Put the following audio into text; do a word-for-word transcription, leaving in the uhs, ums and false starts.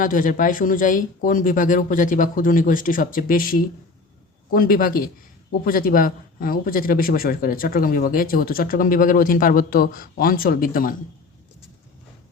দুই হাজার বাইশ অনুযায়ী কোন বিভাগের উপজাতি বা ক্ষুদ্র নৃগোষ্ঠী সবচেয়ে বেশি, কোন বিভাগে উপজাতি বা উপজাতিরা বেশি বসবাস করে? চট্টগ্রাম বিভাগে, যেহেতু চট্টগ্রাম বিভাগের অধীন পার্বত্য অঞ্চল বিদ্যমান।